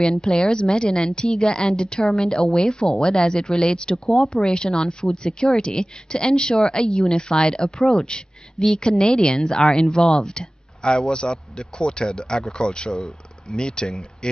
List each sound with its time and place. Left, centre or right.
0.0 s speech: centre